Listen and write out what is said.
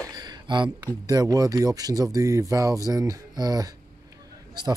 There were the options of the valves and stuff.